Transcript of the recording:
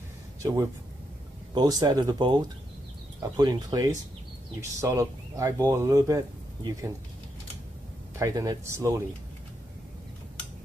So with both sides of the bolt are put in place, you sort of eyeball a little bit, you can tighten it slowly.